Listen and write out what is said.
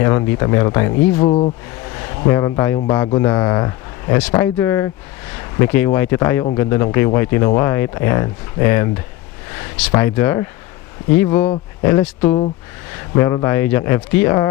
Meron dito, meron tayong Evo, meron tayong bago na Spider, may KYT tayo, ang ganda ng KYT na white, ayan. And Spider, Evo, LS2, meron tayo dyang FTR.